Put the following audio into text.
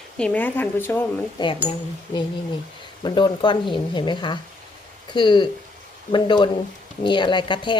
นี่แม่ท่านผู้ชมมันแตกแล้วนี่นี่นี่มันโดนก้อนหินเห็นไหมคะ คือ มันโดนมีอะไรกระแท